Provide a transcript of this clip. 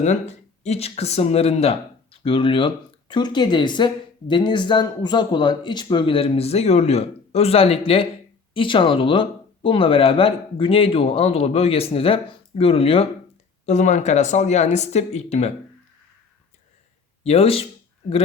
İç kısımlarında görülüyor. Türkiye'de ise denizden uzak olan iç bölgelerimizde görülüyor. Özellikle İç Anadolu, bununla beraber Güneydoğu Anadolu bölgesinde de görülüyor. Ilıman karasal yani step iklimi. Yağış